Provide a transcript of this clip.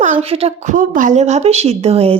মাংসটা খুব ভালোভাবে সিদ্ধ হয়ে।